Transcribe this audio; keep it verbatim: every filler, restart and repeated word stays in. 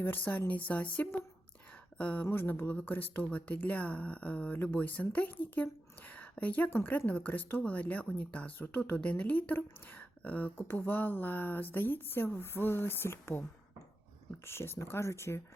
Універсальний засіб е, можна було використовувати для е, любої сантехніки. Я конкретно використовувала для унітазу. Тут один літр, е, купувала, здається, в Сільпо. Чесно кажучи,